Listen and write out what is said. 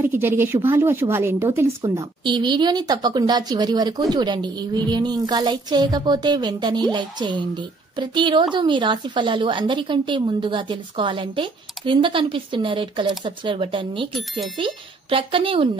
వారికి జరిగే శుభాలు అశుభాలు ఏంటో తెలుసుకుందాం. ఈ వీడియోని తప్పకుండా చివరి వరకు చూడండి. ఈ వీడియోని ఇంకా లైక్ చేయకపోతే వెంటనే లైక్ చేయండి. ప్రతిరోజు మీ రాశి ఫలాలు అందరికంటే ముందుగా తెలుసుకోవాలంటే క్రింద కనిపిస్తున్న red colour subscribe button ని క్లిక్ చేసి ప్రక్కనే ఉన్న